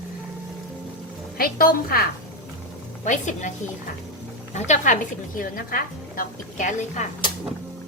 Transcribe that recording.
ให้ต้มค่ะ ไว้ 10 นาทีค่ะ หลังจากผ่านไป 10 นาทีแล้วนะคะ เราปิดแก๊สเลยค่ะ